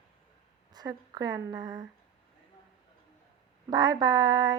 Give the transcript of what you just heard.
सगळ्यांना. Bye bye.